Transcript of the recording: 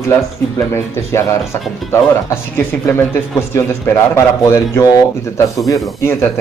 Outlast simplemente si agarra esa computadora. Así que simplemente es cuestión de esperar para poder yo intentar subirlo y entretener.